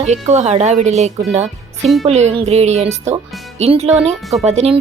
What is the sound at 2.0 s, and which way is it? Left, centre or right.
Speech, right.